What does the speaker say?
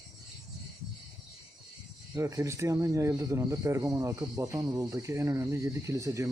Evet, Hristiyanlığın yayıldığı dönemde Pergamon halkı Batı Anadolu'daki en önemli 7 kilise.